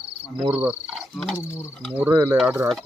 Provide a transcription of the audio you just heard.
ಮೂರು ಮೂರು ಇಲ್ಲ ಎರಡು ಹಾಕಿ.